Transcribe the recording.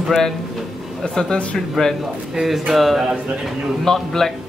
Brand, a certain street brand, is the not black.